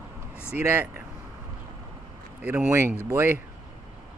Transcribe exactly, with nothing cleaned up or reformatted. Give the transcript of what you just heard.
See that? Look at them wings, boy.